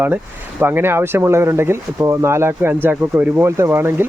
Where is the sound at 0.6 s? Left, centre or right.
Right.